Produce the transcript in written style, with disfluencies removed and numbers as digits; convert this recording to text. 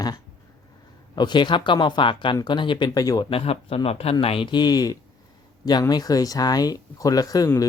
โอเคครับก็มาฝากกันก็น่าจะเป็นประโยชน์นะครับสำหรับท่านไหนที่ ยังไม่เคยใช้คนละครึ่งหรือ